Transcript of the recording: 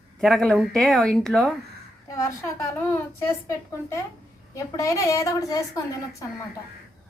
తిరగలు ఉంటే ఇంట్లో వర్షాకాలం చేసి పెట్టుకుంటే ఎప్పుడైనా ఏదో ఒకటి చేసుకొని తినొచ్చు అనమాట.